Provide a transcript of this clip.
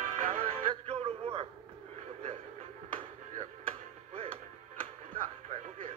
Now let's go to work. Up there. Yep. Wait. Nah, right, okay.